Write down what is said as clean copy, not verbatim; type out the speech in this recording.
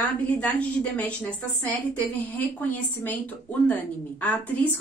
A habilidade de Demet nesta série teve reconhecimento unânime. A atriz